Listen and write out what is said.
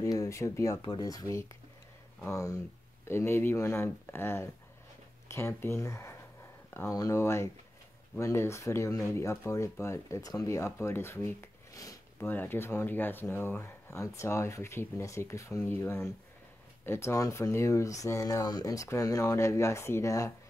Video should be uploaded this week. It may be when I'm at camping. I don't know like when this video may be uploaded, but it's gonna be uploaded this week. But I just want you guys to know I'm sorry for keeping a secret from you, and it's on for news and Instagram and all that. You guys see that.